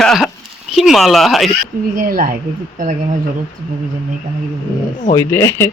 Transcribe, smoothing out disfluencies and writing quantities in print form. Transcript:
কি মালাই? কিজানি লাহেকৈ টিপিব লাগে, মই জোৰত টিপো কিজানি, সেইকাৰণে কিবা হৈ আছে। হয় দে।